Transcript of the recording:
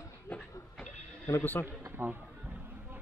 କେନେ କୁଶଳ? ହଁ।